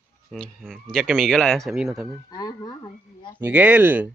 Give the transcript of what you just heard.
Ya que Miguel ya se vino también. Ajá, ya. Miguel.